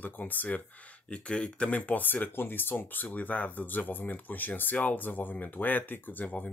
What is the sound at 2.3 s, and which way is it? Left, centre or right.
Speech, left.